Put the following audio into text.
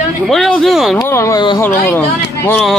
What are y'all doing? Hold on, wait, hold on, hold on. Hold on.